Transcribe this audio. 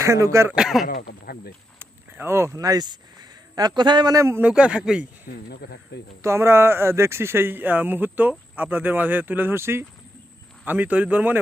নৌকার থাকবে। ও নাইস, এক কথায় মানে নৌকা থাকবেই। নৌকা থাকতেই হবে। তো আমরা দেখছি সেই মুহূর্ত আপনাদের মাঝে তুলে ধরছি। আমি তরিত বর্মন।